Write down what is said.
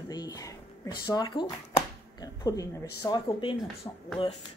The recycle. I'm going to put it in the recycle bin. It's not worth.